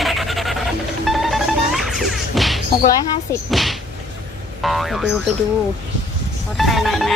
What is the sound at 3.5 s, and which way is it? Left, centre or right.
Speech, centre.